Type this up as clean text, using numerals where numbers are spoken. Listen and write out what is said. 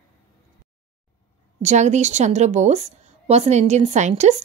Jagadish Chandra Bose was an Indian scientist.